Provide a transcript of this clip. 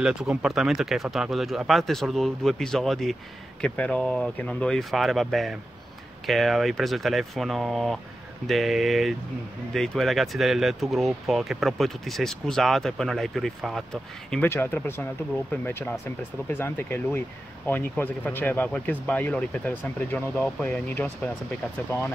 Il tuo comportamento che hai fatto una cosa giusta, a parte solo due episodi che però che non dovevi fare, vabbè, che avevi preso il telefono dei tuoi ragazzi del tuo gruppo, che però poi tu ti sei scusato e poi non l'hai più rifatto. Invece l'altra persona del tuo gruppo invece era sempre stato pesante, che lui ogni cosa che faceva, qualche sbaglio, lo ripeteva sempre il giorno dopo e ogni giorno si prendeva sempre il cazzotone.